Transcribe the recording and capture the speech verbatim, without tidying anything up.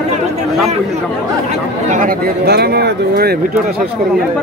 দাঁড়ানো, ভিডিওটা শেষ করুন।